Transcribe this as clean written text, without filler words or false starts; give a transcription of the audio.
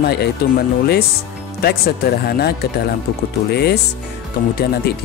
Yaitu menulis teks sederhana ke dalam buku tulis, kemudian nanti.